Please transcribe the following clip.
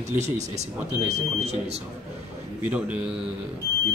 Ventilation is as important as the condition itself. Without the